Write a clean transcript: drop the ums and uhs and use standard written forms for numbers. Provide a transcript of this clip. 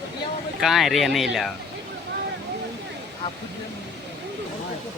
કાંઈ રે નહીં લે.